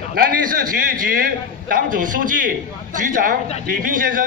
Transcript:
南宁市体育局党组书记、局长李斌先生。